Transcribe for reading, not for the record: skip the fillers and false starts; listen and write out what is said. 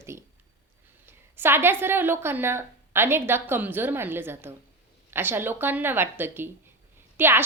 साध्या सरळ लोकांना अनेकदा कमजोर मानलं जातं. अशा लोकांना वाटतं की ते.